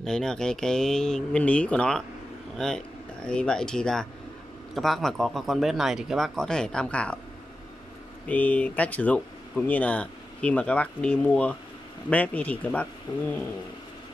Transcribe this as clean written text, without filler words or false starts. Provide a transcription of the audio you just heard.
Đấy là cái nguyên lý của nó. Đấy, vậy thì là các bác mà có con bếp này thì các bác có thể tham khảo cái cách sử dụng, cũng như là khi mà các bác đi mua bếp thì các bác cũng.